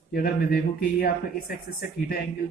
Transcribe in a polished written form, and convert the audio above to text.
कि अगर मैं देखूँ कि ये आपका इस एक्सिस से थीटा एंगल।